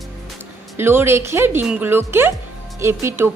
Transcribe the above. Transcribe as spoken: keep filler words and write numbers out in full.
লো রেখে ডিমগুলোকে এপিট।